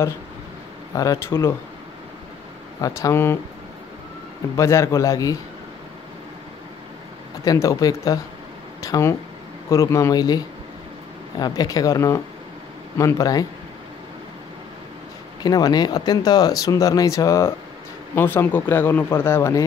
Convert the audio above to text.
र ठुलो ठाउँ बजारको लागि अत्यन्त उपयुक्त ठाउँको रूपमा मैले व्याख्या गर्न मन पराएँ, किनभने अत्यन्त सुन्दर नै छ। मौसमको कुरा गर्नुपर्दा भने।